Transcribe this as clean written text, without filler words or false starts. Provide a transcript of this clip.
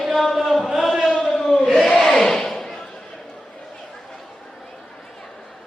పరాదేవతకు.